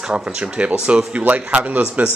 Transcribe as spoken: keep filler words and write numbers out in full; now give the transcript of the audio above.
Conference room table. So if you like having those